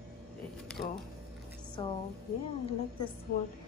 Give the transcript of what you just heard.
There you go. So yeah, I like this one.